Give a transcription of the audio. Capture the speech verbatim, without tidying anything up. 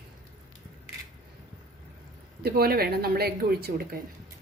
ഇതുപോലെ വേണം നമ്മൾ എഗ്ഗ് ഒഴിച്ചു കൊടുക്കാൻ.